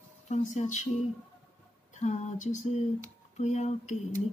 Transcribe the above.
放下去，它就是不要给那。